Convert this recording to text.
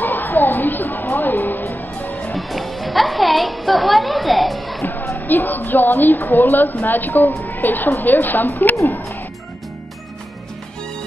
Awesome, you should try it. Okay, but what is it? It's Johnny Cola's magical facial hair shampoo.